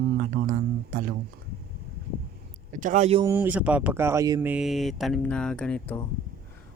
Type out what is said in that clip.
Ano ng talong. At saka yung isa pa, pagka kayo may tanim na ganito,